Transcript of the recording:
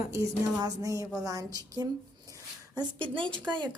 І зняла з неї воланчики. Спідничка, яка